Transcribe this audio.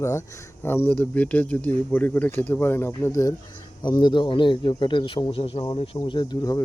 আপনাদের বেটে যদি বড়ি করে খেতে পারেন, আপনাদের অনেক পেটের সমস্যা অনেক সমস্যাই দূর হবে।